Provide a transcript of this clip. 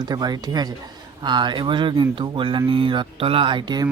পারি, ঠিক আছে। আর এবছর কিন্তু কল্যাণী রথতলা আইটিআই।